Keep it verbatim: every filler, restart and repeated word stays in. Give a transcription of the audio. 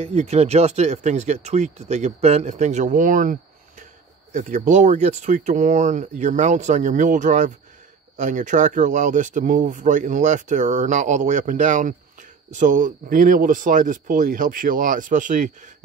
You can adjust it if things get tweaked, if they get bent, if things are worn, if your blower gets tweaked or worn, your mounts on your mule drive on your tractor allow this to move right and left or not all the way up and down. So being able to slide this pulley helps you a lot, especially.